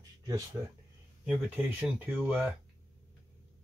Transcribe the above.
Just an invitation to